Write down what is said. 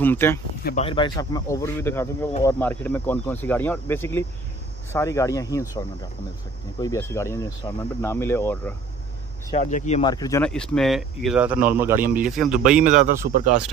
घूमते हैं बाहर बाहर से आपको मैं ओवरव्यू दिखा दूँगा और मार्केट में कौन कौन सी गाड़ियाँ, और बेसिकली सारी गाड़ियाँ ही इंस्टॉलमेंट पे आपको मिल सकती हैं, कोई भी ऐसी गाड़ियाँ जो इंस्टॉलमेंट पर ना मिले। और शारजाह की ये मार्केट जो है ना, इसमें ये ज़्यादातर नॉर्मल गाड़ियाँ मिल जाती हैं। दुबई में ज़्यादातर सुपर कार।